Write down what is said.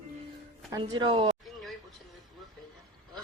간지러워. 여기 꽂혔는데 그걸 빼냐?